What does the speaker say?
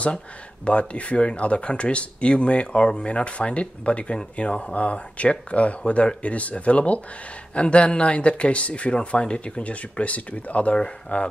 But if you're in other countries, you may or may not find it, but you can check whether it is available. And then in that case, if you don't find it, you can just replace it with other.